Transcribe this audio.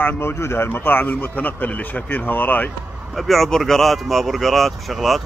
موجودة، هاي المطاعم المتنقلة اللي شايفينها وراي، بيبيعوا برجرات ما برجرات وشغلات.